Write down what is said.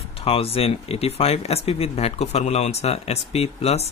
1085। SP with भ्याटको formula हुन्छ SP plus.